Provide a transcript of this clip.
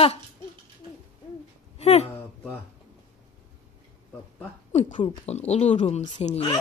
Baba. Baba. Uy kurban olurum seni.